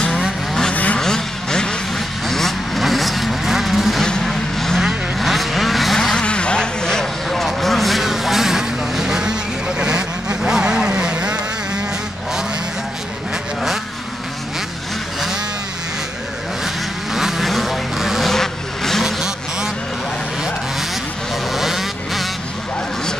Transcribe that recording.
All right, still out front is White. Look at it. The guy out front. On the back of the area. White and orange. Right left.